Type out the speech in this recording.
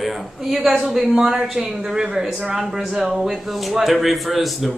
Yeah. You guys will be monitoring the rivers around Brazil with the what? The rivers, the